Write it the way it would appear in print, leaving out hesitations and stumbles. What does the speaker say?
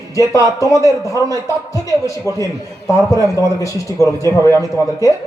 যে তা তোমাদের ধারণায় তার থেকেও বেশি কঠিন। তারপরে আমি তোমাদেরকে সৃষ্টি করবো যেভাবে আমি তোমাদেরকে।